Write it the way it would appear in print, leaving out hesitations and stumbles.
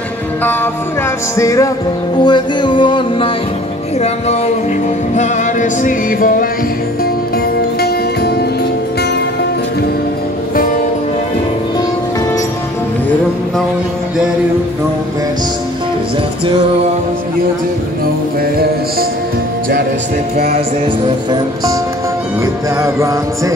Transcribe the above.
I would have stayed up with you all night. I know how to see the light. Let 'em know that you know best, 'cause after all, you do know best. Try to step past this defense without granting.